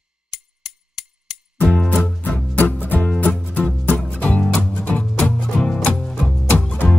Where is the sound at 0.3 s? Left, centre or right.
Centre.